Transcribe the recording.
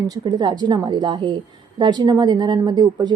यांच्याकडे राजीनामा दिला आहे. राजीनामा देणाऱ्यांमध्ये.